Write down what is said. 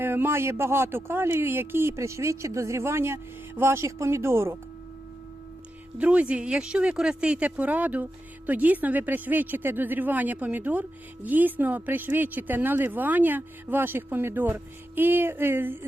Має багато калію, який пришвидшить дозрівання ваших помідорок. Друзі, якщо ви користуєте пораду, то дійсно ви пришвидшите дозрівання помідор, дійсно пришвидшите наливання ваших помідор і